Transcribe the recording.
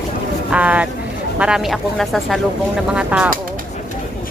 At marami akong nasasalubong na mga tao.